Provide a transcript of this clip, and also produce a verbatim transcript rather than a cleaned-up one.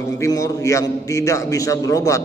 Lampung Timur yang tidak bisa berobat.